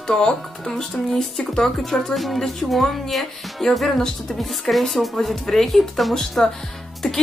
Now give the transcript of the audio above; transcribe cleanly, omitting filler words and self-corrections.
ТикТок, потому что у меня есть ТикТок, и черт возьми, для чего мне? Я уверена, что это видео, скорее всего, попадет в реки, потому что такие